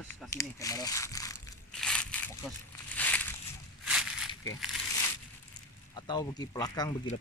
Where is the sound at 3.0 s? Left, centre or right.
Centre.